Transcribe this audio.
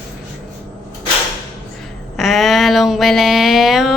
ลงไปแล้ว